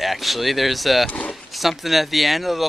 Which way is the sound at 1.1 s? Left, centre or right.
Left.